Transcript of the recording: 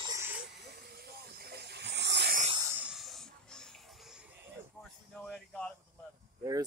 And of course, we know Eddie got it with 11. There's